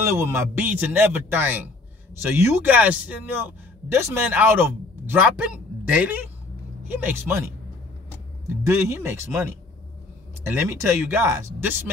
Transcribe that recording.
With my beats and everything. So you guys, you know, this man out of dropping daily, he makes money. Dude, he makes money. And let me tell you guys, this man.